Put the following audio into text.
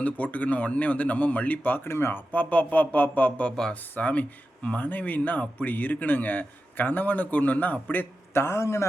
வந்து போட்டுக்கணும். உடனே வந்து நம்ம மல்லி பார்க்கணுமே. அப்பா அப்பா அப்பா அப்பா அப்பா அப்பா அப்பா சாமி, மனைவின்னா அப்படி இருக்கணுங்க. கணவனுக்கு ஒன்றுன்னா அப்படியே தாங்கின.